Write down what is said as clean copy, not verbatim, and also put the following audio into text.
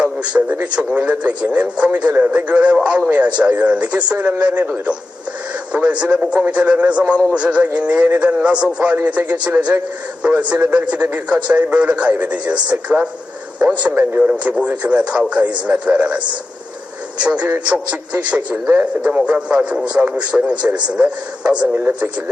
Güçler'de birçok milletvekilinin komitelerde görev almayacağı yönündeki söylemlerini duydum. Dolayısıyla bu komiteler ne zaman oluşacak, yeniden nasıl faaliyete geçilecek? Dolayısıyla belki de birkaç ay böyle kaybedeceğiz tekrar. Onun için ben diyorum ki bu hükümet halka hizmet veremez. Çünkü çok ciddi şekilde Demokrat Parti ulusal güçlerin içerisinde bazı milletvekilleri